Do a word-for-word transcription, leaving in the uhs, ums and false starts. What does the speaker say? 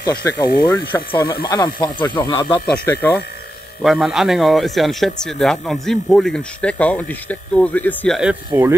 Adapterstecker holen. Ich habe zwar im anderen Fahrzeug noch einen Adapterstecker, weil mein Anhänger ist ja ein Schätzchen, der hat noch einen siebenpoligen Stecker und die Steckdose ist hier elfpolig.